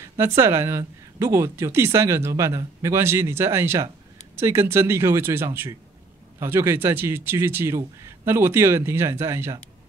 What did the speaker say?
那再来呢？如果有第三个人怎么办呢？没关系，你再按一下，这一根针立刻会追上去，好，就可以再继续记录。那如果第二个人停下，你再按一下。